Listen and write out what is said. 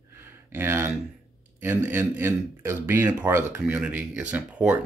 And as being a part of the community, it's important.